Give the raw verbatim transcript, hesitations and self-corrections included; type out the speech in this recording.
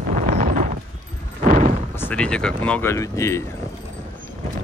Посмотрите, как много людей.